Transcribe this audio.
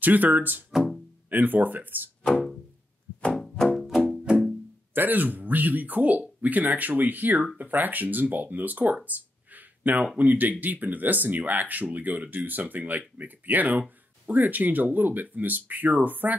2/3, and 4/5. That is really cool. We can actually hear the fractions involved in those chords. Now, when you dig deep into this and you actually go to do something like make a piano, we're going to change a little bit from this pure fraction.